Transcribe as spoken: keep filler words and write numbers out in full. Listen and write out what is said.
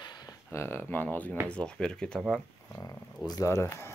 Man ozgina izoh berib ketaman. O'zlari.